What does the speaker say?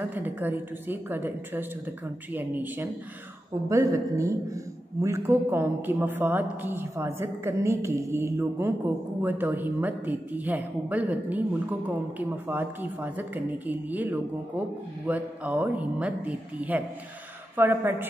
And the courage to safeguard the interest of the country and nation. हुब्बुल वतनी मुल्क कौम के मफाद की हिफाजत करने के लिए लोगों को कुव्वत और हिम्मत देती है। हुब्बुल वतनी मुल्क कौम के मफाद की हिफाजत करने के लिए लोगों को कुव्वत और हिम्मत देती है। For a